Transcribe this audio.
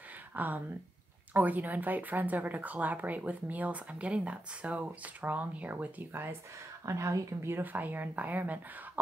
Or, you know, invite friends over to collaborate with meals. I'm getting that so strong here with you guys on how you can beautify your environment.